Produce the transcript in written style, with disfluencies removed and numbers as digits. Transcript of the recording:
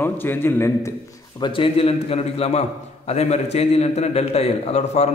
Change in length. அப்போ change in length கண்டுபிடிக்கலாமா? அதே மாதிரி சேஞ்ச் இன் லென்த்னா டெல்டா எல், அதோட ஃபார்முலா.